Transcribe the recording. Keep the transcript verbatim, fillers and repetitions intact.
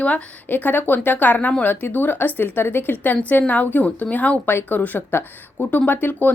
किंवा एखाद्या कोणत्या कारणामुळं ती दूर असतील तरी देखील त्यांचे नाव घेऊन तुम्ही हा उपाय करू शकता. कुटुंबातील कोण.